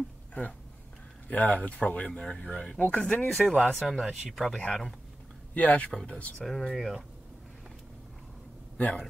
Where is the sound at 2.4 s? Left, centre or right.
Left.